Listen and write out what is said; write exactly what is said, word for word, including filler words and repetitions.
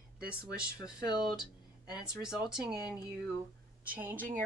this wish fulfilled, and it's resulting in you changing your